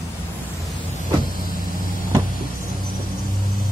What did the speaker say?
(no speech)